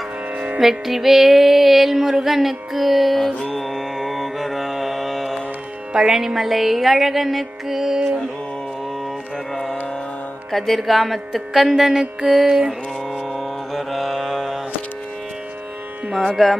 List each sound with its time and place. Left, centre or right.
0.6 s music: centre
9.5 s music: centre
11.9 s music: right
12.3 s music: centre
13.7 s mantra: centre
16.4 s music: centre